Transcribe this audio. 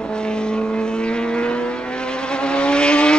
(no speech)